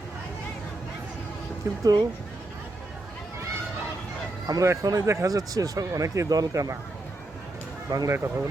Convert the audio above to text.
কিন্তু আমরা এখনই দেখা যাচ্ছে অনেকেই দলকানা, বাংলায় কথা বলে।